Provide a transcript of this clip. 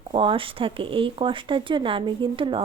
কষ থাকে। এই কষটার জন্য আমি কিন্তু।